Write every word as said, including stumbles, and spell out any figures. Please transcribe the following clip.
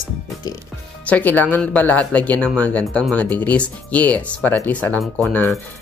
Okay. Sir, kailangan ba lahat lagyan ng mga gantong mga degrees? Yes, para at least alam ko na.